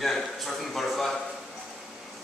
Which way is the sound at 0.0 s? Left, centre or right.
Centre.